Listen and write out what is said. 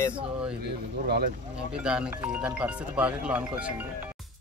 So ఇది maybe దాని పరిస్థితి బాగా లోనికి వచ్చింది.